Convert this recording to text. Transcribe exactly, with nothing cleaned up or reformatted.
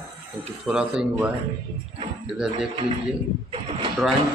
क्योंकि थोड़ा सा ही हुआ है। इधर देख लीजिए ड्राइंग।